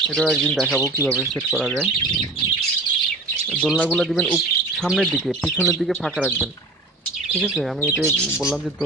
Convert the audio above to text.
এটাও একদিন দেখাবো কীভাবে সেট করা যায়। দোলনাগুলো দিবেন সামনের দিকে, পিছনের দিকে ফাঁকা রাখবেন, ঠিক আছে? আমি এটাই বললাম যে।